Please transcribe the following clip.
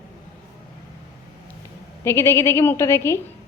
দেখি দেখি দেখি মুখটা দেখি।